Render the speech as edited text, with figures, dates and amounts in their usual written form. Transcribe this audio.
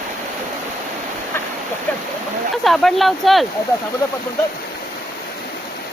साबण लाव, चल. साबण 5 मिनिटं.